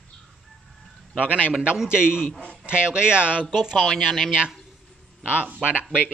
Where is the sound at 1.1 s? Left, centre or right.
Right.